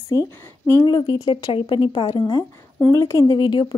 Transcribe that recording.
நீங்களும் வீட்டில் ட்ரை பண்ணி பாருங்கள். உங்களுக்கு இந்த வீடியோ